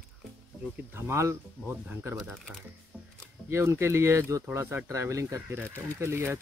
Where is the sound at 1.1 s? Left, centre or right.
Right.